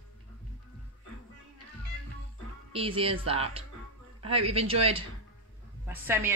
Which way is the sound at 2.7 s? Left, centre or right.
Centre.